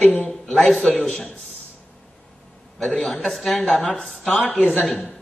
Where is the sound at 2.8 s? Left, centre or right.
Centre.